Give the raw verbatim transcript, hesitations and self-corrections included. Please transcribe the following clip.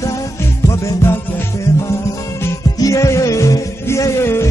Kobenga Kepema. Yeah, yeah, yeah.